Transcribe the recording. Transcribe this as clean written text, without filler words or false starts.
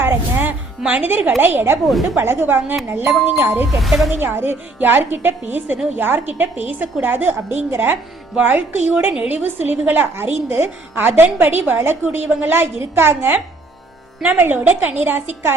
மனிதர்களை எடை போட்டு பழகுவாங்க. நல்லவங்க யாரு, கெட்டவங்க யாரு, யார்கிட்ட பேசணும், யார்கிட்ட பேசக்கூடாது அப்படிங்கிற வாழ்க்கையோட நெளிவு சுழிவுகளை அறிந்து அதன்படி வாழக்கூடியவங்களா இருக்காங்க நம்மளோட கன்னிராசிக்காரங்க.